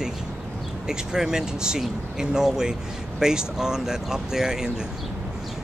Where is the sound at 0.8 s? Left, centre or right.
Centre.